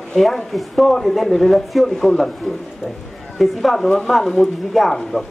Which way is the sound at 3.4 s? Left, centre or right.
Centre.